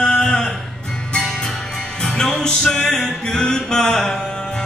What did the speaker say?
No sad goodbye.